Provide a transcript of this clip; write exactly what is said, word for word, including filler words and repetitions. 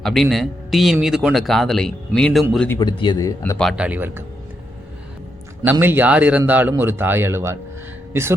அப்படின்னு டீயின் மீது கொண்ட காதலை மீண்டும் உறுதிப்படுத்தியது அந்த பாட்டாளி வர்க்கம். நம்மில் யார் இறந்தாலும் ஒரு தாய் அழுவாள். விஸ்வ.